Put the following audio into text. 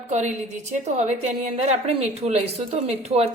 કરી લીધી છે. તો હવે તેની અંદર આપણે મીઠું લઈશું. તો મીઠું.